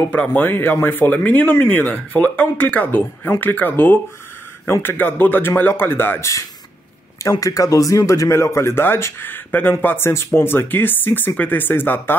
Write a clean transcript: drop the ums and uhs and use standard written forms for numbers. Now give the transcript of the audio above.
Para a mãe, e a mãe falou: é menino ou menina? Falou: é um clicador, é um clicador, é um clicador da de melhor qualidade. É um clicadorzinho da de melhor qualidade, pegando 400 pontos aqui, 5h56 da tarde.